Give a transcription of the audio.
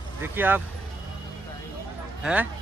देखिए आप हैं।